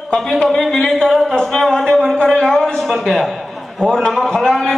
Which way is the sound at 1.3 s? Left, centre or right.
Centre.